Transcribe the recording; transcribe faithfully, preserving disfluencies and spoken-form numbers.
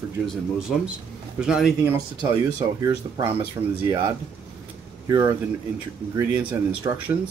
For Jews and Muslims. There's not anything else to tell you, so here's the promise from the Ziad. Here are the ingredients and instructions.